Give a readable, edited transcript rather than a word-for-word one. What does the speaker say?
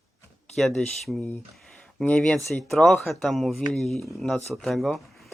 Kiedyś mi mniej więcej trochę tam mówili na co tego.